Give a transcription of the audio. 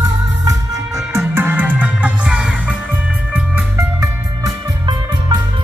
(no speech)